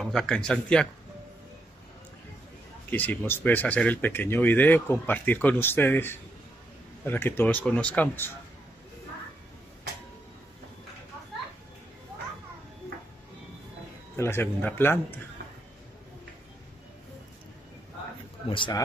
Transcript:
Estamos acá en Santiago. Quisimos pues hacer el pequeño video, compartir con ustedes para que todos conozcamos. De la segunda planta, como está.